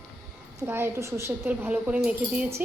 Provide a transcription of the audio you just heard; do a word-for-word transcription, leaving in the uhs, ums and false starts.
গায়ে একটু সর্ষের তেল ভালো করে মেখে দিয়েছি।